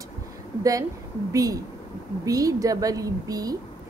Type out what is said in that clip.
Then bee, B double E B.